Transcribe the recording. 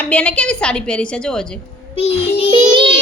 બેને કેવી સાડી પહેરી છે, જુઓ છે. પીળી.